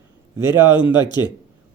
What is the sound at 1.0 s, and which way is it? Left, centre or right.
Speech, centre.